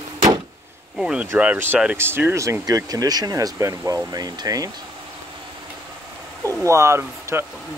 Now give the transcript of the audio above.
Moving to the driver's side, exterior is in good condition, has been well maintained. A lot of